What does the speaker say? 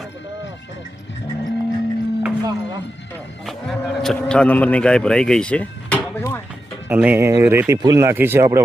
છઠ્ઠા નંબરની ગાય ભરાઈ ગઈ છે અને રેતી ફૂલ નાખી છે આપણે.